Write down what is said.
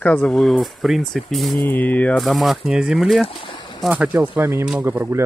Рассказываю, в принципе, не о домах, не о земле, а хотел с вами немного прогуляться.